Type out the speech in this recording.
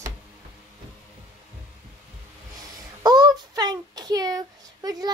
Oh, thank you. Would you like